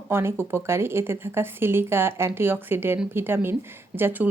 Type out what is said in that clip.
অনেক উপকারী। এতে থাকা silica, antioxidant, vitamin যা চুল।